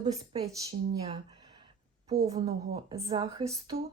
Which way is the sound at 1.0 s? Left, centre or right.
Centre.